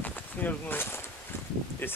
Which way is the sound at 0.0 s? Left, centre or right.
Left.